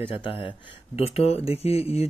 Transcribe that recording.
जाता है। दोस्तों देखिए, ये।